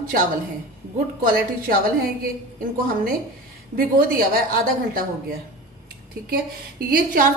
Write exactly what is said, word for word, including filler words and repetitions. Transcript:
चावल हैं, good quality चावल हैं ये। इनको हमने भिगो दिया हुआ है, आधा घंटा हो गया, ठीक है। ये चार।